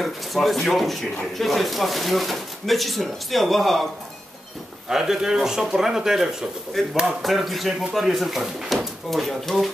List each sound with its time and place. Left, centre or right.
0.0 s speech: centre
4.8 s speech: centre
6.8 s speech: centre